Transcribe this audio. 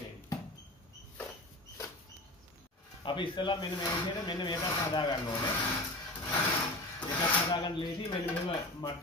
අපි ඉස්සෙල්ලා මෙන්න මේ විදිහට මෙන්න මේ පැත්ත හදා ගන්න ඕනේ. මේ පැත්ත හදාගන්න ලේසි, මෙන්න මෙහෙම.